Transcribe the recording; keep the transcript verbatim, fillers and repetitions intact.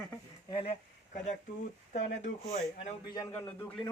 એટલે કદાચ તું તને દુઃખ હોય અને હું બીજાના ઘરનું દુઃખ લઈને.